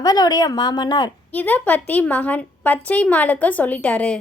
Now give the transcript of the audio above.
அவளுடைய மாமனார் இதை பற்றி மகன் பச்சை மாலுக்கு சொல்லிட்டாரு.